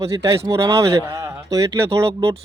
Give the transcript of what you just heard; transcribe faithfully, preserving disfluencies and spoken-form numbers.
પછી ટાઈસ મોરામાં આવે છે, તો એટલે થોડોક દોઢસો.